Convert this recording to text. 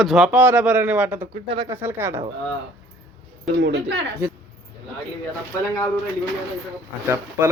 झोपावं बरं नाही वाटत, कुठं कशाला काढावं मोडून ते. लागली आता पलंग आवरून राहिली म्हणून आता. आता.